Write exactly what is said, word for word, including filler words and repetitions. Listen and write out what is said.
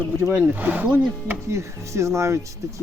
Будівельних піддонів, які всі знають, такі.